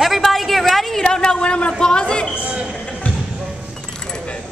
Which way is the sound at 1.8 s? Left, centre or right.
Centre.